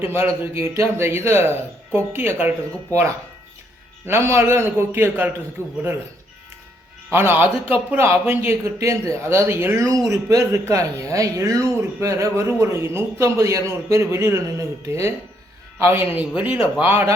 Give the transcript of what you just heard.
மேலே தூக்கிக்கிட்டு அந்த இதை கொக்கியை கழட்டுறதுக்கு போகிறான். நம்ம ஆளு அந்த கொக்கியை கழட்டுறதுக்கு விடலை. ஆனால் அதுக்கப்புறம் அவங்கக்கிட்டேருந்து, அதாவது 700 பேர் இருக்காங்க, 700 பேரை வெறும் ஒரு 150 200 பேர் வெளியில் நின்றுக்கிட்டு அவங்க நீ வெளியில் வாடா.